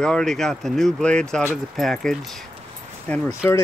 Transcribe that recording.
We already got the new blades out of the package, and we're sort of